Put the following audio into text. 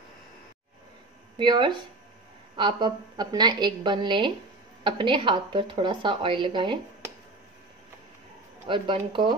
Viewers, आप अब अपना एक बन लें, अपने हाथ पर थोड़ा सा ऑयल लगाएं और बन को।